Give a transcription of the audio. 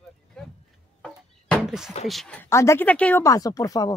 Bien resistente. Anda, quita aquellos vasos, por favor.